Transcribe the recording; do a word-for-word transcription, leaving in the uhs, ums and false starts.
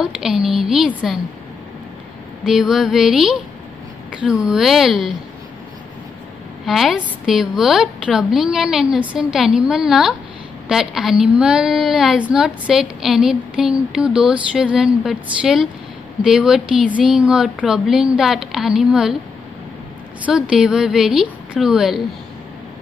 Any reason. They were very cruel as they were troubling an innocent animal. Now that animal has not said anything to those children, but still they were teasing or troubling that animal. So they were very cruel.